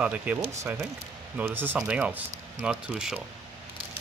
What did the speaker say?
SATA cables, I think. No, this is something else. Not too sure.